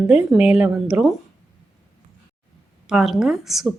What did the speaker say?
மேலே வந்துடும். பாருங்கள்.